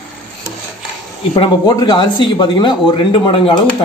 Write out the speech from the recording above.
இப்போ நம்ம போட்டிருக்க அரிசிக்கு பார்த்தீங்கன்னா ஒரு 2 மடங்கு அளவு.